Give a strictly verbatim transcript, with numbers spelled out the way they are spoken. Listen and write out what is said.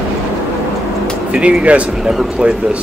If any of you guys have never played this,